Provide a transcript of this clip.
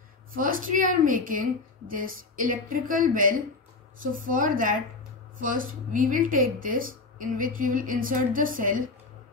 First we are making this electrical bell. So for that, first we will take this in which we will insert the cell.